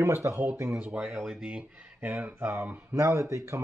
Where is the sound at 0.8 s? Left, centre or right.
Centre.